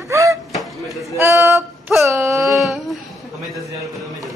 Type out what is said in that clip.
Oppo. हमें 10,000 रुपये।